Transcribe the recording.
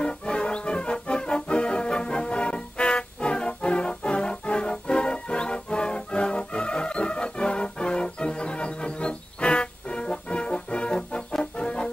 (no speech)